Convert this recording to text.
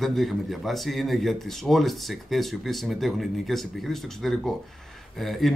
Δεν το είχαμε διαβάσει. Είναι για όλες τις εκθέσεις οι οποίες συμμετέχουν οι ελληνικές επιχειρήσεις στο εξωτερικό. Είναι